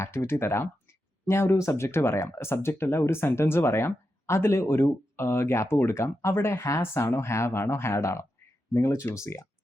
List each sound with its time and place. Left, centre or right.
0.0 s speech: left